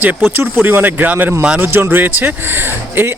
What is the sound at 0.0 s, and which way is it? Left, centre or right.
Speech, right.